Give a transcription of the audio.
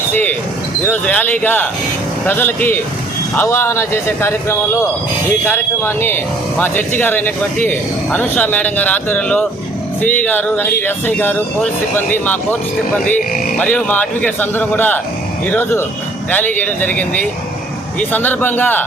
ఈరోజు ర్యాలీగా ప్రజలకి అవగాహన చేసే కార్యక్రమంలో ఈ కార్యక్రమాన్ని మా జడ్జి గారు అయినటువంటి అనుష మేడం గారి ఆధ్వర్యంలో సిఐ గారు, వెంకటగిరి ఎస్ఐ గారు, పోలీస్ సిబ్బంది, మా కోర్టు సిబ్బంది మరియు మా అడ్వకేట్స్ అందరూ కూడా ఈరోజు ర్యాలీ చేయడం జరిగింది. ఈ సందర్భంగా.